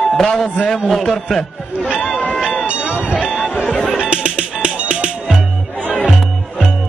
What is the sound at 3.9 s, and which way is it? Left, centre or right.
Music, right.